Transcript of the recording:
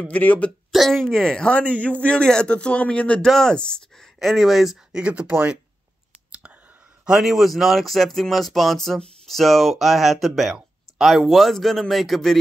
Video, but dang it, honey, you really had to throw me in the dust. Anyways, you get the point. Honey was not accepting my sponsor, so I had to bail. I was gonna make a video.